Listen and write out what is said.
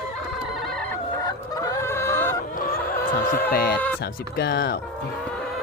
38 39.